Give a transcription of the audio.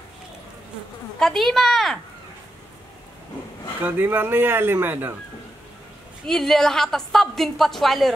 कदीमा। कदीमा नहीं आयल है मैडम। ई लेलहा त सब दिन पछुआले।